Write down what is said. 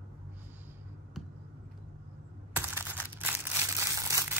(no speech)